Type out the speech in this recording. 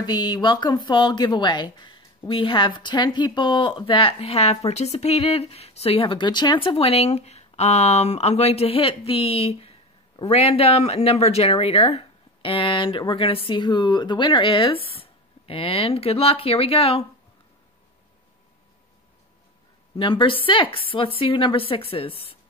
The Welcome Fall giveaway. We have 10 people that have participated, so you have a good chance of winning. I'm going to hit the random number generator, and we're going to see who the winner is. And good luck. Here we go. Number 6. Let's see who number 6 is.